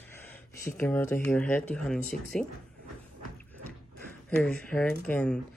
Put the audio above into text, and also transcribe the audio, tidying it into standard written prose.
She can rotate her head 360. Her hair can